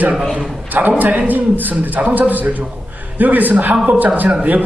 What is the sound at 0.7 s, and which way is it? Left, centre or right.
A woman's voice, right.